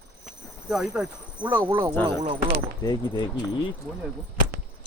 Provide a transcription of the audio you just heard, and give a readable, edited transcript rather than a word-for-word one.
야, 이따 올라가, 올라가, 올라가, 올라가, 올라가 봐. 대기, 대기. 뭐냐 이거?